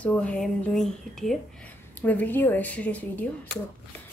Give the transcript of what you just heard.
So I am doing it here. The video, yesterday's video. So.